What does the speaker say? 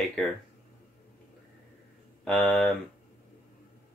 Baker.